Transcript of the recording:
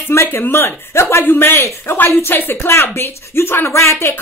Making money. That's why you mad. That's why you chasing clout, bitch. You trying to ride that.